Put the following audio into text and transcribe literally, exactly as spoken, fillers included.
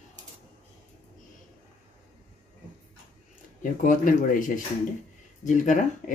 ఇక కొత్తిమీర కూడా వేసేసినండి. జీలకర్ర.